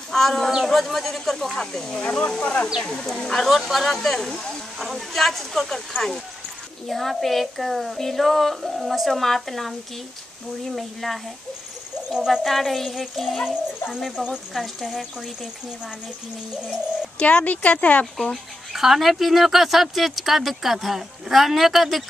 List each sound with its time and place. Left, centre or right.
0.1 s speech: centre
2.8 s speech: centre
12.3 s speech: centre
14.1 s speech: centre
14.5 s speech: centre
17.2 s speech: left
18.7 s speech: centre